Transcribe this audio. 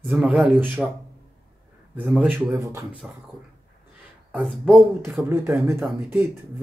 זה מראה על יושרה, וזה מראה שהוא אוהב אתכם סך הכל. אז בואו תקבלו את האמת האמיתית.